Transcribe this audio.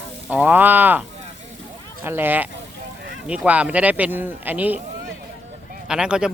อ๋อ นั่นแหละ นี่กว่ามันจะได้เป็นอันนี้ อันนั้นเขาจะ